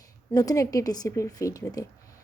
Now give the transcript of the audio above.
নতুন একটি রেসিপির ভিডিওতে।